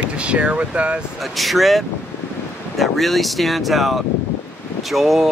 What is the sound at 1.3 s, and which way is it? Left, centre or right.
Speech, centre.